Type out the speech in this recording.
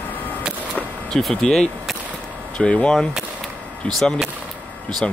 258, 281, 270, 272.